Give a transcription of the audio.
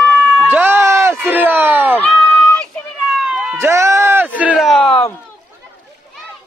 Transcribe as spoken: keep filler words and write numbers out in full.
Jai Shri Ram, Jai Shri Ram.